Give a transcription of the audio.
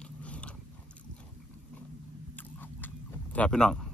แซ่บพี่น้อง